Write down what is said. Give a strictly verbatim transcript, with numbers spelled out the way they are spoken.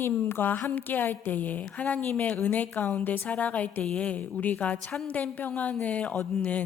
하나님과 함께할 때에, 하나님의 은혜 가운데 살아갈 때에 우리가 참된 평안을 얻는.